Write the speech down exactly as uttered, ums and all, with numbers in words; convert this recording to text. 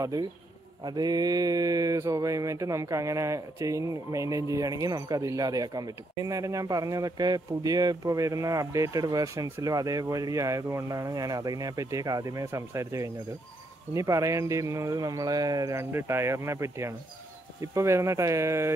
അത് അത് സ്വാഭാവികമായിട്ട് നമുക്ക് അങ്ങനെ ചെയിൻ മെയിൻറ്റെയിൻ ചെയ്യുകയാണെങ്കിൽ നമുക്കത് ഇല്ലാതെയാക്കാൻ പറ്റും. ഇന്നേരം ഞാൻ പറഞ്ഞതൊക്കെ പുതിയ ഇപ്പോൾ വരുന്ന അപ്ഡേറ്റഡ് വേർഷൻസിലും അതേപോലെ ആയതുകൊണ്ടാണ് ഞാൻ അതിനെപ്പറ്റിയൊക്കെ ആദ്യമേ സംസാരിച്ച് കഴിഞ്ഞത്. ഇനി പറയേണ്ടിയിരുന്നത് നമ്മളെ രണ്ട് ടയറിനെ പറ്റിയാണ്. ഇപ്പോൾ വരുന്ന ടയർ.